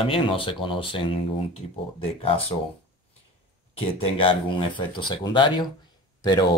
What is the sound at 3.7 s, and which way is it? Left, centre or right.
Speech, centre.